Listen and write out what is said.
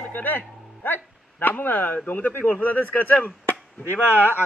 Nikade. Hai, namung dongdipe golponade sikachim. Deba.